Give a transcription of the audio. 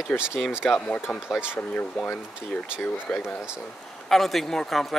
Your schemes got more complex from year one to year two with Greg Mattison? I don't think more complex.